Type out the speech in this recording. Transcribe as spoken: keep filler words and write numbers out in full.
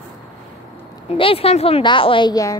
This comes from that way again.